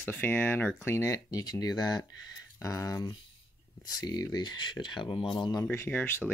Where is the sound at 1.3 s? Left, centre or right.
Left.